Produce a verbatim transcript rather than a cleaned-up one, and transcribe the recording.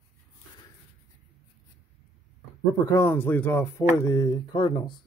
Ripper Collins leads off for the Cardinals.